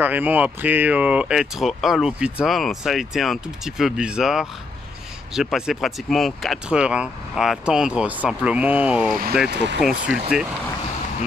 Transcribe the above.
Carrément après être à l'hôpital, ça a été un tout petit peu bizarre. J'ai passé pratiquement 4 heures, hein, à attendre simplement d'être consulté.